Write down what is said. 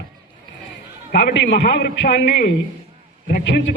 కాబట్టి ఈ మహావృక్షాన్ని రక్షించుకో.